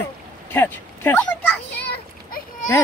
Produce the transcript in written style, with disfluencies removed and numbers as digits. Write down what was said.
Catch, catch. Oh my gosh.